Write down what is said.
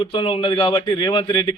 ప్రభుత్వంలో ఉన్నది కాబట్టి రేవంత్ రెడ్డి.